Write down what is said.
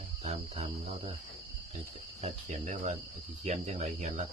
ถามเราเด้อ ให้แพทย์เขียนได้ว่าสิเขียนจังไดเขียนลัก